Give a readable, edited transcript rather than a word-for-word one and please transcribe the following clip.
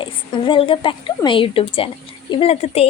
Welcome back to my YouTube channel. ಇವಳത്തെ.